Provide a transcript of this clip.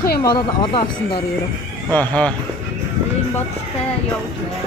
Юм олоо авсан дор ерөө. Аха. Ийм бодолтой явж байна.